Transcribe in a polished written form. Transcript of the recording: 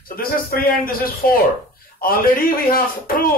So this is 3 and this is 4. Already we have proved.